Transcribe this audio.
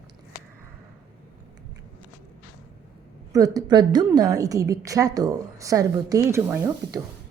প্রদ্যুম্ন ইতি বিখ্যাত সর্বতেজময় পিতু।